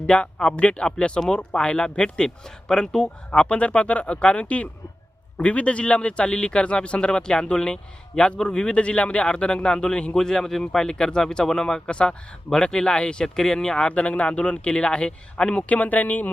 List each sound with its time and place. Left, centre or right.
0.0 s speech: left
0.5 s a man's voice: left
3.3 s a man's voice: left
10.2 s a man's voice: centre
13.2 s speech: centre
13.8 s speech: left
14.7 s a man's voice: left
15.5 s speech: left